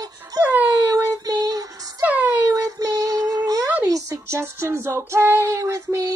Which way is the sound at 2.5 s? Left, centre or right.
Right.